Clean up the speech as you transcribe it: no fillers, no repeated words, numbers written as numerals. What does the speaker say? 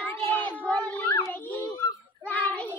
गोली लगी।